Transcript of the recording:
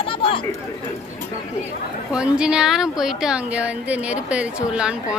கொஞ்ச நேரம் போயிட்டு அங்கே வந்து நெருப்பு எரிச்சு விடலான்னு போனோம்.